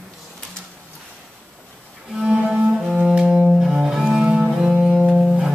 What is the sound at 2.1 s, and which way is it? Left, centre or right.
Music, centre.